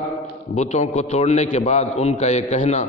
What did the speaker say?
बुतों को तोड़ने के बाद उनका ये कहना।